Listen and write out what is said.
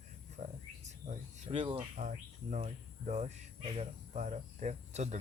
5, 6, 7, 8, 9, 10, 11, 12, 13, 14।